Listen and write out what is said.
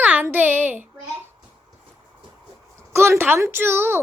안 돼. 왜? 그건 다음 주.